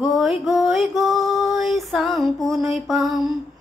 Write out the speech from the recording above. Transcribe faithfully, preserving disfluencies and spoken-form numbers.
Goy goy goy sang punoi pam.